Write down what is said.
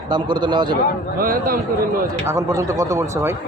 দাম করে তো নেওয়া যাবে? হ্যাঁ, দাম করে নেওয়া যাবে। এখন পর্যন্ত কত বলছে ভাই?